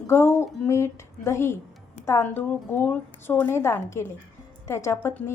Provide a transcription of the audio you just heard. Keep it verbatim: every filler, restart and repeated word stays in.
गहू, मीठ, दही, तांदूळ, गूळ, सोने दान केले. त्याच्या पत्नी.